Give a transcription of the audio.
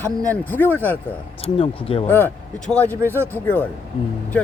3년 9개월 살았어. 3년 9개월. 이 초가집에서 9개월.